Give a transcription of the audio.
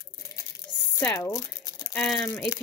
So, if